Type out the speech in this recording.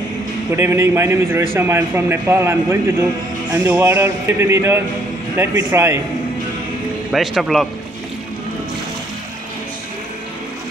Good evening, my name is Resham. I am from Nepal. I am going to do underwater 50 meter. Let me try. Best of luck.